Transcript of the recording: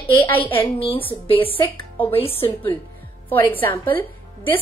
AIN means basic or very simple. For example, this